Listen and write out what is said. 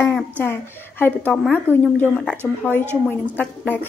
បចា។ ហើយបន្ទាប់មកគឺខ្ញុំយកមកដាក់ចំហុយជាមួយនឹងទឹកដែល